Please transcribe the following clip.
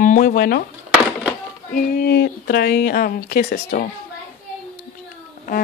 Muy bueno. Y trae, ¿qué es esto?